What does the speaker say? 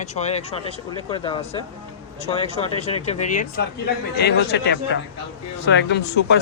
6/128 উল্লেখ করে দেওয়া আছে, 6/128-এর একটা ভেরিয়েন্ট। এই হচ্ছে ট্যাবটা। সো একদম সুপার।